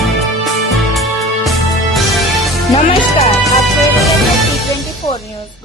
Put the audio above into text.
નમસ્કાર, આપ જોઈ રહ્યા છો T24 news.